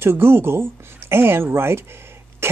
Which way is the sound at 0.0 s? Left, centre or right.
Right.